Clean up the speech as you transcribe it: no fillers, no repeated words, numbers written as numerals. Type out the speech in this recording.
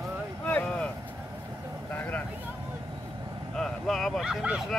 ल अब तिम्रो।